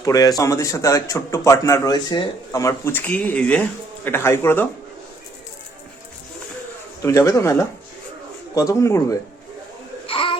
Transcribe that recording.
পড়ে আছে। আমাদের সাথে আরেক ছোট্ট পার্টনার রয়েছে, আমার পুচকি। এই যে একটা হাই করে দাও। তুমি যাবে তো মেলা? কতক্ষণ ঘুরবে?